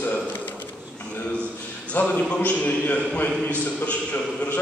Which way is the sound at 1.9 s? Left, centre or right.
Left.